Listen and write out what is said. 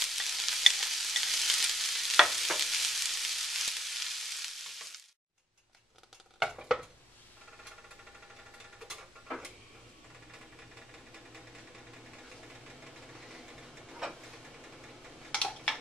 (no speech)